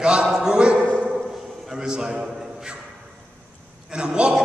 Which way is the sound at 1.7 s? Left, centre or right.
Centre.